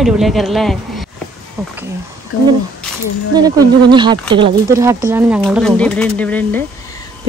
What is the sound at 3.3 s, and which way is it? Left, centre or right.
Speech, centre.